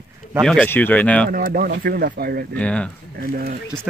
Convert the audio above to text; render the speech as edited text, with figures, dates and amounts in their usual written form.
You don't got shoes right now. No, I don't. I'm feeling that fire right there. Yeah. And just.